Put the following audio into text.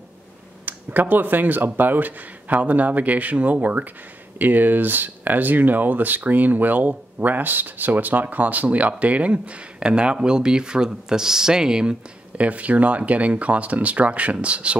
A couple of things about how the navigation will work is, as you know, the screen will rest, so it's not constantly updating, and that will be for the same if you're not getting constant instructions. So